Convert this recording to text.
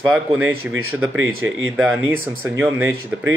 Svako neće više da priđe i da nisam sa njom neće da priđe.